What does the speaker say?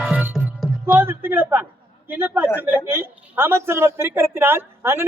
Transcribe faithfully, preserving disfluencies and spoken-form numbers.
போது விட்டுங்களப்பா. என்னப்பா ஆச்சு உங்களுக்கு? அமைச்சர் திருக்கரத்தினால் அண்ணன்.